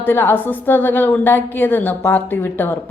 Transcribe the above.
അസ്വസ്ഥതകൾ ഉണ്ടാക്കിയതെന്ന് പാർട്ടി വിട്ടവർ.